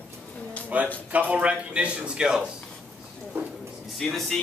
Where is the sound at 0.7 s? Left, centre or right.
Right.